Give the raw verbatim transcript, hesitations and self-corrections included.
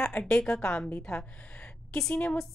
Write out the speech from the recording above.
अड्डे का काम भी था। किसी ने मुझ।